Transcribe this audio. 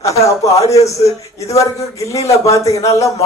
அப்போ ஆடியன்ஸ் இது வரைக்கும் கில்லியில் பார்த்தீங்கன்னா.